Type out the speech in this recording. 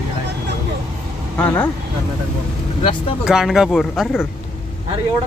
हा ना. कर्नाटक रस्ता बघ. गाणगापूर. अरे. अरे, एवढा.